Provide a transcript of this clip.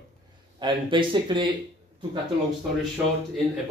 And basically, to cut a long story short, in about